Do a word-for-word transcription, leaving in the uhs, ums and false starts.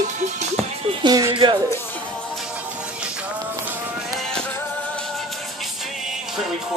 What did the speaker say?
You got it. Quit recording.